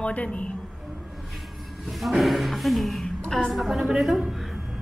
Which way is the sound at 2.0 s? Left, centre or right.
Centre.